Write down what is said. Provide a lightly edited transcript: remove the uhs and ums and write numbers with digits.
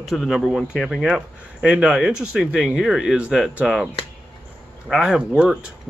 To the number one camping app. And interesting thing here is that I have worked